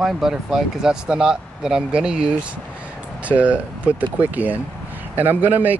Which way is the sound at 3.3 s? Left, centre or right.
Centre.